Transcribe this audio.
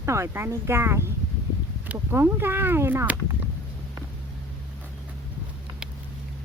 Doic daaih ninh nqaaih, mbuo gorngv nqaaih nor.